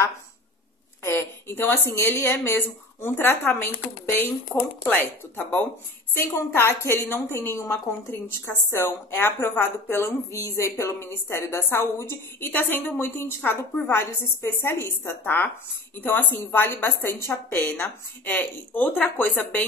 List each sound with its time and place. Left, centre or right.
1.0 s a woman's voice: left
4.6 s a woman's voice: left